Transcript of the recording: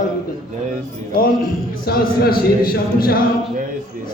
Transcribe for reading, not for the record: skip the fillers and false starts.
ఓం సహస్ర శీర్ష పురుష.